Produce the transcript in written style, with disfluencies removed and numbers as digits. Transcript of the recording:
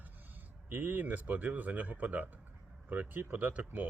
І не сплатили за нього податок. Про який податок мова?